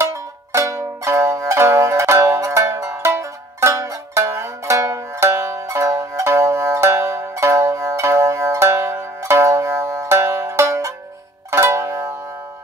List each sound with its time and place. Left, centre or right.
0.0 s music: right